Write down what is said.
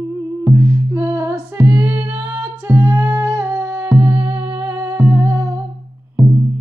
Mercy.